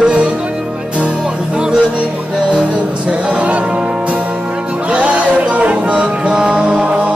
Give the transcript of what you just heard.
'Cause we're running out of time. I am overcome.